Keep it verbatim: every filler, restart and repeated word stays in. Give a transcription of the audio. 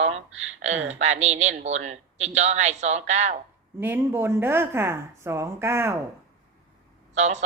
เออบาทนี้เน้นบนที่จอให้สองเก้า เน้นบนเด้อค่ะสองเก้า สอง